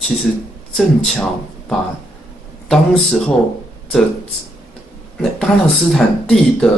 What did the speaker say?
其实正巧把当时候这那巴勒斯坦地的。